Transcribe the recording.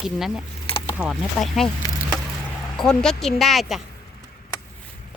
กินนะเนี่ย ถอนให้ไปให้ คนก็กินได้จ้ะ